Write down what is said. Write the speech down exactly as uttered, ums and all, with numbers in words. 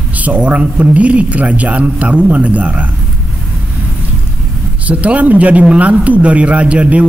seorang pendiri kerajaan Tarumanegara. Setelah menjadi menantu dari Raja Dewa